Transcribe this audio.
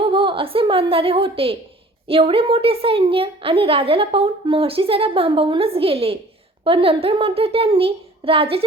भव असे मानणारे होते. एवढे मोठे सैन्य आणि राजाला पाहून महर्षी जरा भांबावूनच गेले. पण नंतर मात्र त्यांनी राजाचे.